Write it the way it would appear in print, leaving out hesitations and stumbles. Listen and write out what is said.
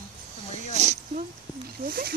From where you're at.